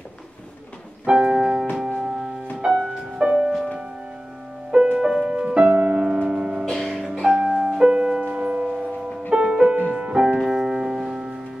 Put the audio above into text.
(no speech)